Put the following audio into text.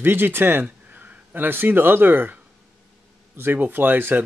VG10, and I've seen the other Szaboflies had